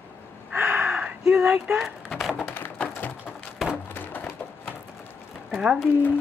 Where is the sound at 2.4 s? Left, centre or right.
Left.